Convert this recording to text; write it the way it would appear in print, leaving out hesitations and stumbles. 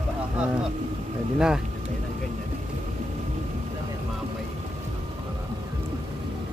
Ah, pwede na. Tayo ng ganyan eh. Mamay.